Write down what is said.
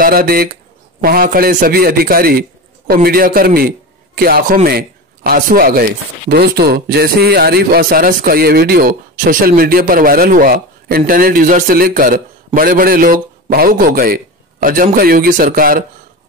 नजारा देख वहां खड़े सभी अधिकारी और मीडियाकर्मी की आंखों में आंसू आ गए। दोस्तों, जैसे ही आरिफ और सारस का ये video social media पर वायरल हुआ, इंटरनेट यूजर से लेकर बड़े बड़े लोग भावुक हो गए और जमकर योगी सरकार।